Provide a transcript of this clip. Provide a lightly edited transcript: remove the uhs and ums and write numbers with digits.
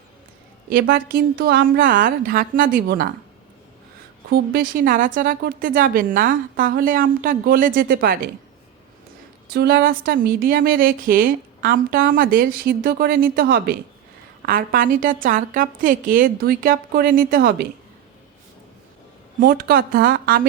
এবার কিন্তু আমরা আর ঢাকনা দিব না। খুব বেশি নাড়াচাড়া করতে যাবেন না, তাহলে আমটা গলে যেতে পারে। চুলার আঁচটা মিডিয়ামে রেখে আমটা আমাদের সিদ্ধ করে নিতে হবে। আর পানিটা 4 কাপ থেকে 2 কাপ করে নিতে হবে। মোট কথা, আমের।